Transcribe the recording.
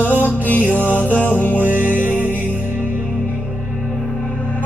Look the other way.